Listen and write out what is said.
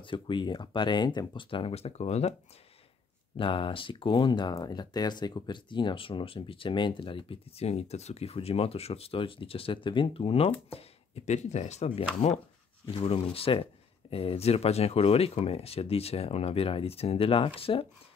Qui apparente, è un po' strana questa cosa. La seconda e la terza di copertina sono semplicemente la ripetizione di Tatsuki Fujimoto Short Stories 17 e 21, e per il resto abbiamo il volume in sé, 0 pagine colori come si addice a una vera edizione deluxe.